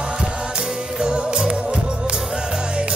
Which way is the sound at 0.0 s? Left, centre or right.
Right.